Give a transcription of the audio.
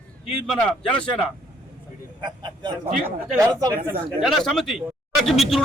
ఈ మన జనసేన జన సమితి మిత్రులు.